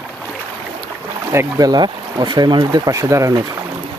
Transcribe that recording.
একবেলা অসহায় মানুষদের পাশে দাঁড়ানোর।